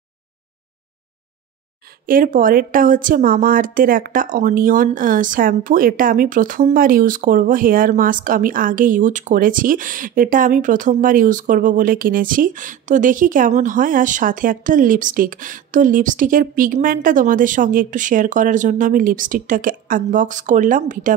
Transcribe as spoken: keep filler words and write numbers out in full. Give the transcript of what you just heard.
এর পরেরটা হচ্ছে মামা আর্থের একটা অনিয়ন শ্যাম্পু। এটা আমি প্রথমবার ইউজ করব। হেয়ার মাস্ক আমি আগে ইউজ করেছি, এটা আমি প্রথমবার ইউজ করব বলে কিনেছি, তো দেখি কেমন হয়। আর সাথে একটা লিপস্টিক। তো লিপস্টিকের পিগমেন্টটা তোমাদের সঙ্গে একটু শেয়ার করার জন্য আমি লিপস্টিকটাকে আনবক্স করলাম। ভিটা।